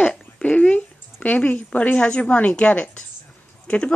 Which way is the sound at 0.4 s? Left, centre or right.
Left.